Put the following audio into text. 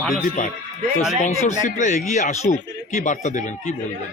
বৃদ্ধি পায়। তো স্পন্সরশিপরা এগিয়ে আসুক, কি বার্তা দেবেন, কি বলবেন?